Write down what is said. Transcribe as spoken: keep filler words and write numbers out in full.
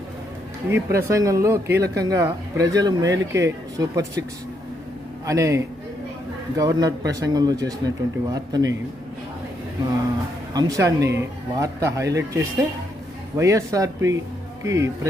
ఈ ప్రసంగంలో కీలకంగా ప్రజలు మేలుకే సూపర్ సిక్స్ అనే గవర్నర్ ప్రసంగంలో చేసినటువంటి వార్తని, ఆ, అంశాన్ని వార్త హైలైట్ చేస్తే, వైఎస్ఆర్పికి.